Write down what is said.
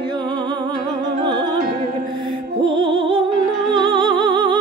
봄날.